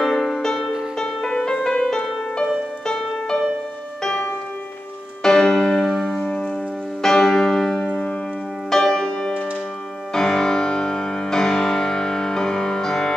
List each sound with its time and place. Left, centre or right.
0.0 s music: centre
6.1 s music: centre